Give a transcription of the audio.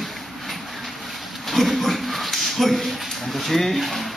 Eccoci.